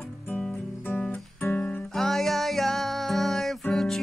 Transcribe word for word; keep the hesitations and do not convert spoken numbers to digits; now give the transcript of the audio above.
Ai, ai, ai, frutinha.